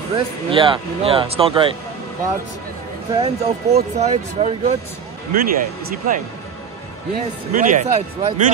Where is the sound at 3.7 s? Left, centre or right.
Right.